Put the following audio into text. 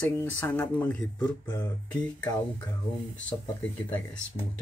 Sing sangat menghibur bagi kaum-kaum seperti kita guys.